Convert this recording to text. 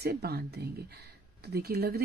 से बांध देंगे। तो देखिए लग रही।